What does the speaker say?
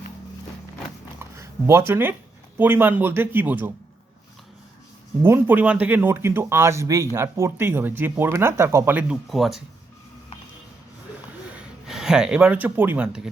বচনের পরিমাণ বলতে কি বোঝো? গুণ পরিমাণ থেকে নোট কিন্তু আসবেই, আর পড়তেই হবে, যে পড়বে না তার কপালে দুঃখ আছে। হ্যাঁ, এবার হচ্ছে পরিমাণ থেকে।